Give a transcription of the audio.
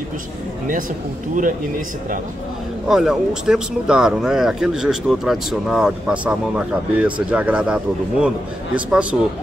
Nessa cultura e nesse trato? Olha, os tempos mudaram, né? Aquele gestor tradicional de passar a mão na cabeça, de agradar todo mundo, isso passou.